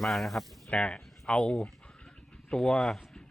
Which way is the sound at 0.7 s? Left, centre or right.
Left.